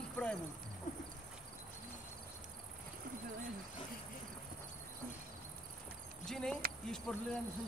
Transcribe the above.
Projevů. Ginny již pod vlivem.